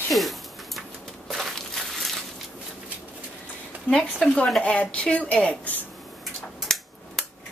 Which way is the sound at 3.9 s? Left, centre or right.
Centre.